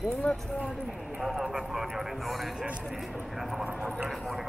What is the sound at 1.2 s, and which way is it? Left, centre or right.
Speech, centre.